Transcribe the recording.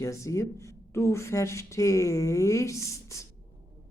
Yazayım. Du verstehst.